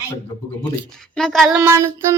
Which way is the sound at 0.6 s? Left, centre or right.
Centre.